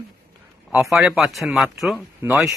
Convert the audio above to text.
অফারে পাচ্ছেন মাত্র 900।